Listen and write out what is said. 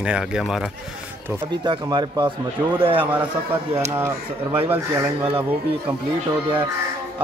है आगे हमारा। तो अभी तक हमारे पास मौजूद है। हमारा सफ़र जो है ना सर्वाइवल चैलेंज वाला वो भी कंप्लीट हो गया है।